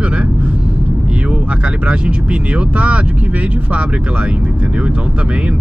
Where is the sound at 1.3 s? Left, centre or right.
Right.